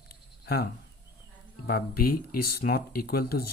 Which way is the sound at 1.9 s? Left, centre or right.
Left.